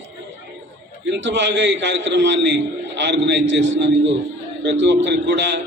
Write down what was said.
ఇంత బాగా ఈ కార్యక్రమాన్ని ఆర్గనైజ్ చేసినందుకు ప్రతి ఒక్కరికి కూడా.